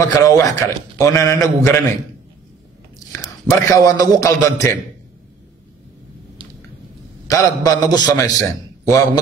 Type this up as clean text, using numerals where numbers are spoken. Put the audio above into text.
Kale oo wax kale oonaan anagu garanayn. Marka waad nagu qaldanteen, qalad baad nagu samayseen.